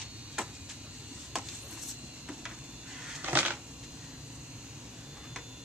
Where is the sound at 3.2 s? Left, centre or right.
Right.